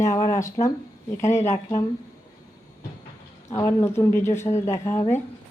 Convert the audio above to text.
আবার আসলাম, এখানেই রাখলাম। আবার নতুন ভিডিওর সাথে দেখা হবে।